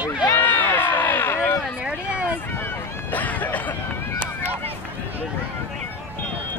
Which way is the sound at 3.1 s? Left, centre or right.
Left.